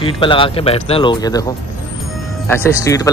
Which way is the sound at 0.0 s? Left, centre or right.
Centre.